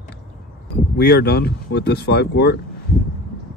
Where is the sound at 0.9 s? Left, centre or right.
Left.